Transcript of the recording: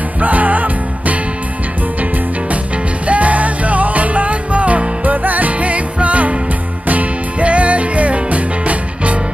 From. There's a whole lot more where that came from. Yeah, yeah.